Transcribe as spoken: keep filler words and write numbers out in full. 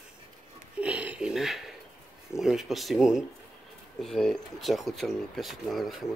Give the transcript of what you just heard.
הנה, רואים יש פה סימון, ונצא החוצה למרפסת, נראה לכם.